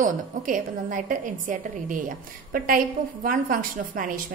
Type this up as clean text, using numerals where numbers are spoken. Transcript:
തോന്നും. ഓക്കെ, അപ്പം നന്നായിട്ട് NCERT read ചെയ്യാം. അപ്പോൾ type of one function of management.